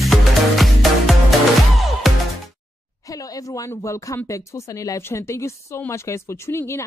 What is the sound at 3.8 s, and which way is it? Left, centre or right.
Speech, left.